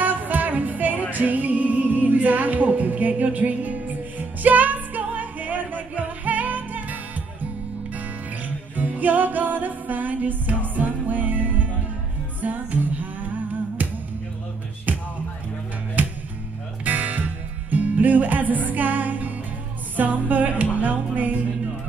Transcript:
Fire and faded jeans. I hope you get your dreams. Just go ahead, let your hair down. You're gonna find yourself somewhere, somehow. Blue as the sky, somber and lonely.